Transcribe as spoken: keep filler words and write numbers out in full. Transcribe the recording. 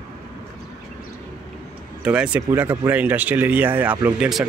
तो गाइस ये पूरा का पूरा इंडस्ट्रियल एरिया है, आप लोग देख सकते।